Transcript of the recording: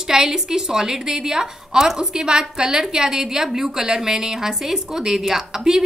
Style इसकी solid दे दिया और उसके बाद कलर क्या दे दिया, ब्लू कलर मैंने यहाँ से इसको दे दिया। अभी।